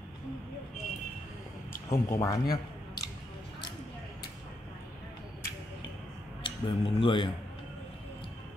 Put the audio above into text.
Không có bán nhé. Để một người.